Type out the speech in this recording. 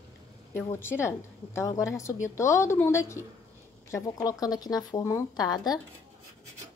Eu vou tirando. Então, agora já subiu todo mundo aqui. Já vou colocando aqui na forma untada.